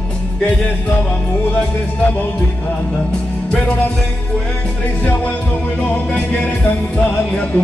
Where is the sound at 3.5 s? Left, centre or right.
Left.